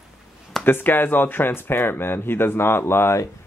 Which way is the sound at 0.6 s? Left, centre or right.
Left.